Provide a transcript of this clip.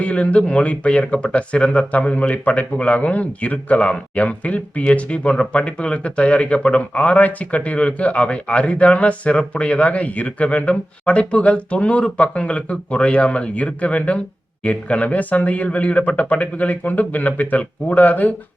மொழியிலிருந்து மொழிபெயர்க்கப்பட்ட சிறந்த தமிழ் மொழி படைப்புகளாகவும் இருக்கலாம். MPhil, PhD போன்ற படிப்புகளுக்கு தயாரிக்கப்படும் ஆராய்ச்சி கட்டுரைகளுக்கு அவை அரிதான சிறப்புடையதாக இருக்க வேண்டும். படைப்புகள் 90 பக்கங்களுக்கு குறையாமல் இருக்க வேண்டும். ஏற்கனவே சந்தையில் வெளியிடப்பட்ட படைப்புகளை கொண்டு விண்ணப்பித்தல் கூடாது.